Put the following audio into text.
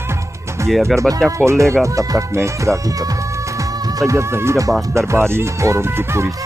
ये अगरबत्तियाँ खोल लेगा, तब तक मैं चिरागी करता हूँ। सैयद ज़हीर अब्बास दरबारी और उनकी पूरी।